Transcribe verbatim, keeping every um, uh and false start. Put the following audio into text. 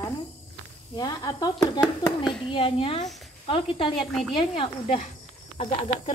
Ya, atau tergantung medianya. Kalau kita lihat medianya udah agak-agak kering.